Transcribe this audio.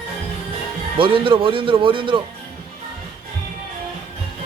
머리 흔들어, 머리 흔들어, 머리 흔들어.